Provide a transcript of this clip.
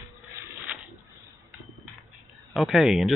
Okay, and